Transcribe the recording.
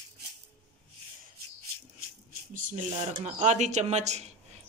बिस्मिल्लाहिर्रहमान। आधी चम्मच।